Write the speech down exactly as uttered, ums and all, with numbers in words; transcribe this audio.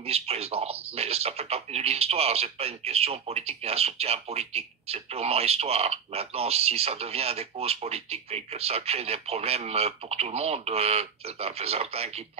Vice-président. Mais ça fait partie de l'histoire, c'est pas une question politique ni un soutien politique, c'est purement histoire. Maintenant, si ça devient des causes politiques et que ça crée des problèmes pour tout le monde, c'est un fait certain qui